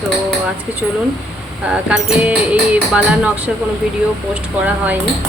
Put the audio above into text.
তো আজকে চলুন, কালকে এই বালার নকশার কোনো ভিডিও পোস্ট করা হয়নি।